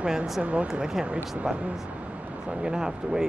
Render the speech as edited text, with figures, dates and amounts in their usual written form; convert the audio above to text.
Man symbol because I can't reach the buttons. So I'm going to have to wait.